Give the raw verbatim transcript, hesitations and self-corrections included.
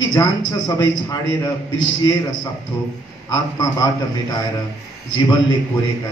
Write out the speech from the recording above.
जान्छ सबै छाडेर, बिर्सिएर सबथोक, आत्माबाट मेटाएर जीवनले कोरेका।